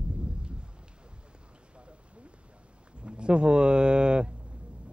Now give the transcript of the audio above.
师傅。